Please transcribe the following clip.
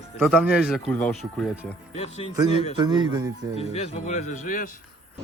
To tam nieźle, kurwa, oszukujecie. Ty, Wiecznie nic nie wiesz, to nigdy nic nie wiesz. Ty wiesz w ogóle, że żyjesz?